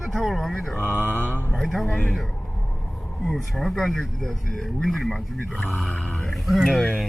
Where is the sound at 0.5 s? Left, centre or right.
Centre.